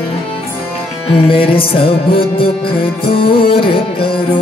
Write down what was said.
मेरे सब दुख दूर करो।